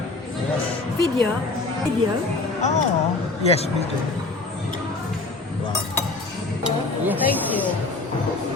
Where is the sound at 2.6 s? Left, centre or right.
Left.